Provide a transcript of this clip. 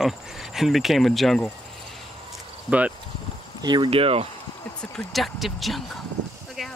And became a jungle. But here we go. It's a productive jungle. Look at how